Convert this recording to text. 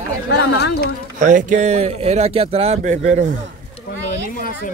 Para mango. Es que era aquí atrás, pero... Cuando venimos a